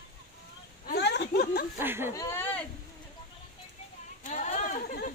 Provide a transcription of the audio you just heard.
Ay.